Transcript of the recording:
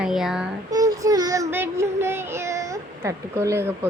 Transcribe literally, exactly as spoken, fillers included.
అయ్యా. చిన్న బిడ్డనయ్యా. తట్టుకోలేకపో.